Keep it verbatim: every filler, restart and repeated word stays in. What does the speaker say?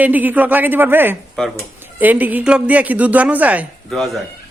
Anti কিকলক লাগাইতে পারবে? পারবো। এন্টি কিকলক দিয়ে কি দুধ দোয়ানো যায়? দেওয়া যায়।